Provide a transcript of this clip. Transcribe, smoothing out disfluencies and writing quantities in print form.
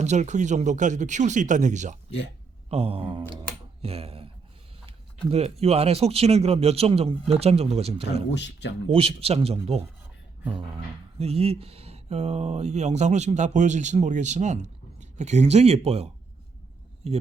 관절 크기 정도까지도 키울 수 있다는 얘기죠. 예. 예. 근데 이 안에 속지는 그럼 몇 장 정도가 지금 한 들어가는 거예요? 50장. 50장 정도. 이게 영상으로 지금 다 보여질지는 모르겠지만 굉장히 예뻐요. 이게.